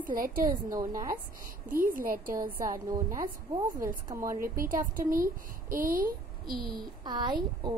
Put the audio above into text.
Letters known as? These letters are known as vowels. Come on, repeat after me. A, E, I, O,